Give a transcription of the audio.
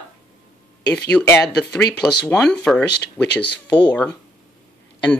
If you add the 3 plus 1 first, which is 4, and